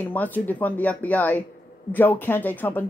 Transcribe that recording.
Wants to defund the FBI. Joe Kent, a Trump.